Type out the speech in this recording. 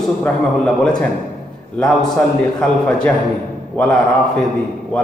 ইউসুফ রাহিমাহুল্লাহ বলেছেন, লা উসাল্লি খালফা জাহমি ওয়ালা রাফেদি।